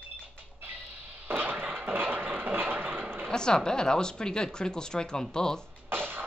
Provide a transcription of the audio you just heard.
That's not bad. That was pretty good. Critical strike on both.